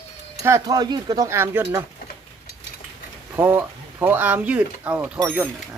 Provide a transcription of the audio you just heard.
ถ้าท่อยืดก็ต้องอาร์มย่นเนาะ พออาร์มยืดเอาท่อย่น